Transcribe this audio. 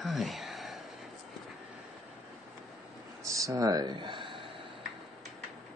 Okay. So.